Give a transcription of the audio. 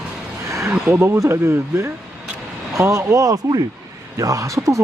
너무 잘 되는데? 아, 와, 소리. 야, 셔터.